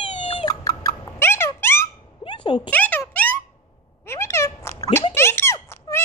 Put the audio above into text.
You're so cute. Give me a kiss.